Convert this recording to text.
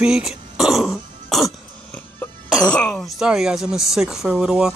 Peak. Sorry guys, I've been sick for a little while.